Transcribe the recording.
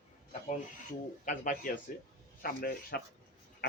এখন কিছু কাজ বাকি আছে, সামনে।